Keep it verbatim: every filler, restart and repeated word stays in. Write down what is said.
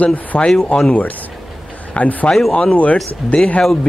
Five onwards. And five onwards, they have